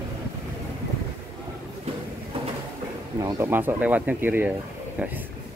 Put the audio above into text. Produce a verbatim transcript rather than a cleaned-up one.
Nah, untuk masuk lewatnya kiri ya guys.